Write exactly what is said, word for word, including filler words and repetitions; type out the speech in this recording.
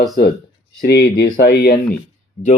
सभासद श्री देसाई यांनी.